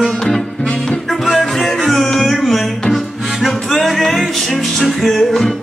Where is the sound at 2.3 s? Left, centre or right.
Centre.